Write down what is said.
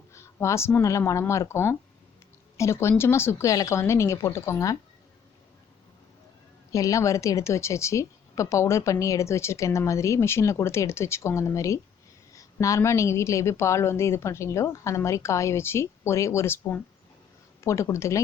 வாசமும் நல்லா மணமாக இருக்கும். இதில் கொஞ்சமாக சுக்கு ஏலக்காய் வந்து நீங்கள் போட்டுக்கோங்க. எல்லாம் வறுத்து எடுத்து வச்சாச்சு. இப்போ பவுடர் பண்ணி எடுத்து வச்சுருக்கேன். இந்த மாதிரி மிஷினில் கொடுத்து எடுத்து வச்சுக்கோங்க. இந்த மாதிரி நார்மலாக நீங்கள் வீட்டில் எப்படி பால் வந்து இது பண்ணுறீங்களோ அந்த மாதிரி காய வச்சு ஒரே ஒரு ஸ்பூன் போட்டு கொடுத்துக்கலாம்.